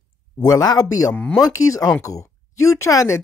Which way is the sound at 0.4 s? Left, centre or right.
Left.